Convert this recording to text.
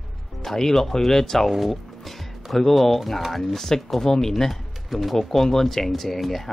睇落去咧就佢嗰個顏色嗰方面咧，用過乾乾淨淨嘅。